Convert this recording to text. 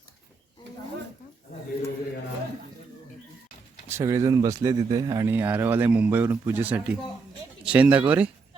सगळेजण बसले तिथे आणि आरव आलाय मुंबईवरून पूजेसाठी. शेण दाखव रे.